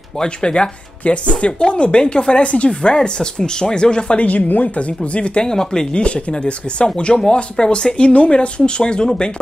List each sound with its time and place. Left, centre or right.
0.2 s speech: left
4.2 s speech: left
5.4 s speech: centre